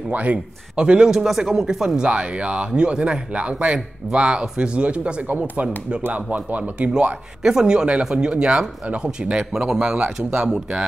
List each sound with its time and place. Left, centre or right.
0.1 s speech: right
0.7 s speech: centre
1.1 s speech: centre; by 6.9 s right
7.4 s speech: centre
9.4 s speech: centre